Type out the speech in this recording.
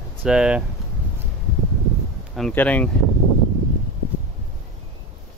It's I'm getting.